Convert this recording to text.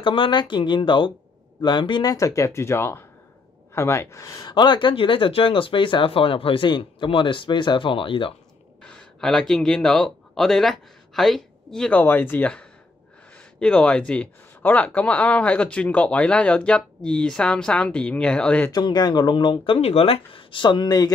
咁樣咧，見唔見到兩邊咧就夾住咗，係咪？好啦，跟住咧就將個 spacer 放入去先。咁我哋 spacer 放落呢度，係啦，見唔見到？我哋咧喺呢個位置啊，呢個位置。好啦，咁啊啱啱喺個轉角位啦，有一二三三點嘅，我哋係中間個窿窿。咁如果咧順利嘅。